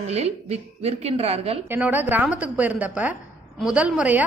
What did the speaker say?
விற்கின்றார்கள். என்னோட கிராமத்துக்கு போயிருந்தப்ப முதல் முறையாக.